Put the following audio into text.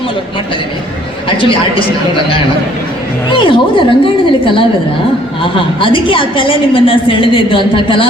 Work ಮಾಡ್ತಾ ಇದ್ದೀನಿ. Actually artist ನಾನು, ರಂಗಾಯಣ. ಏ ಹೌದಾ, ರಂಗಾಯಣದಲ್ಲಿ ಕಲಾವಿದ್ರ? ಆಹಾ, ಅದಕ್ಕೆ ಆ ಕಲೆ ನಿಮ್ಮನ್ನ ಸೆಳೆದಿದ್ದು ಅಂತ ಕಲಾ.